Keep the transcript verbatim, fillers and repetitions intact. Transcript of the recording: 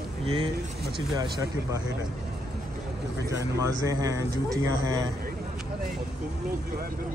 ये मस्जिद आयशा के बाहर है, यहाँ पे जाय नमाज़ें हैं, जूतियाँ हैं।